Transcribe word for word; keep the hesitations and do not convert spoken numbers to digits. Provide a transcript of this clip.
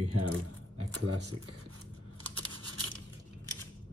We have a classic.